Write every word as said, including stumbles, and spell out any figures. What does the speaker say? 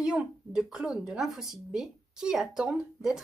Millions de clones de lymphocytes B qui attendent d'être